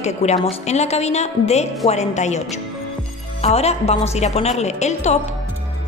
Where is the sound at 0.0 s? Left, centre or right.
Left.